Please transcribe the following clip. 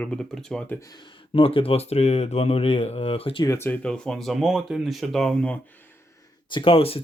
Буде працювати. Nokia 2320. Хотів я цей телефон замовити нещодавно. Цікавився.